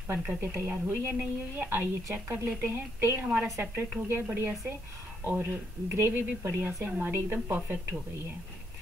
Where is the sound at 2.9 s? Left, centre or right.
Right.